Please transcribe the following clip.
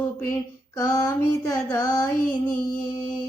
ಕಾಮಿತದಾಯಿನಿಯೇ.